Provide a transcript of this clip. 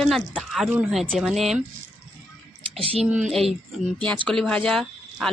না দারুণ হয়েছে, মানে শিম এই পেঁয়াজকলি ভাজা, আলু।